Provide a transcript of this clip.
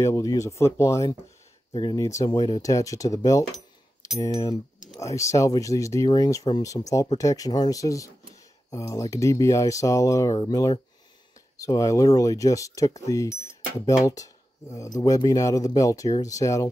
Able to use a Flipline. They're going to need some way to attach it to the belt. And I salvaged these D-rings from some fall protection harnesses, like a DBI Sala or Miller. So I literally just took the belt, the webbing out of the belt here, the saddle.